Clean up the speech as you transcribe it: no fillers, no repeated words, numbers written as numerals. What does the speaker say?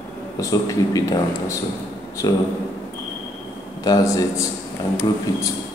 Also clip it down also. So that's it, and group it.